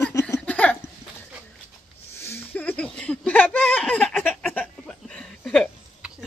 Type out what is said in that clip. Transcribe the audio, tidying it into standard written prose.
Papa.